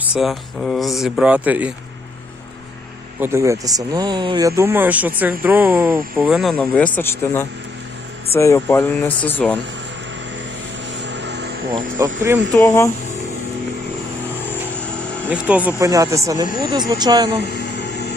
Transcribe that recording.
Все зібрати і подивитися. Ну, я думаю, що цих дров повинно нам вистачити на цей опалювальний сезон. От. Окрім того, ніхто зупинятися не буде, звичайно.